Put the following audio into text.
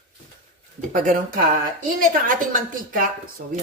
Hindi pa ganun kainit ang ating mantika. So we